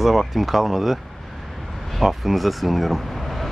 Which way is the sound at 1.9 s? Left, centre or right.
Centre.